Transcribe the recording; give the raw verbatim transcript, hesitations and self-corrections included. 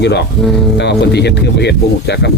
อยู่ดอก แต่ว่าคนที่เฮ็ดคือบ่เฮ็ดบ่ฮู้จักนำ